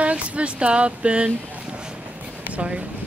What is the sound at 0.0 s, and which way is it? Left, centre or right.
Speech, right.